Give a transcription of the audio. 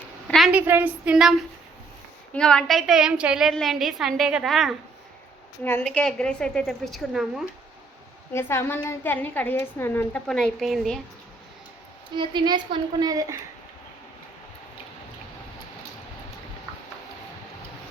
రండి ఫ్రెండ్స్ తిందాం. ఇంకా వంట అయితే ఏం చేయలేదులేండి, సండే కదా, ఇంక అందుకే ఎగ్ రైస్ అయితే తెప్పించుకున్నాము. ఇంకా సామాన్లు అయితే అన్నీ కడిగేసినాను, అంత పని అయిపోయింది. ఇంకా తినేసి కొనుక్కునేది.